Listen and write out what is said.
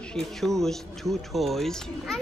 She chose two toys.